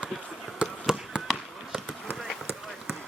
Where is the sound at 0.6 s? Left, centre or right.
Centre.